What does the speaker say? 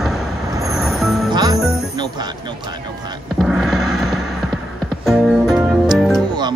Pot? No pot, no pot, no pot. Ooh, I'm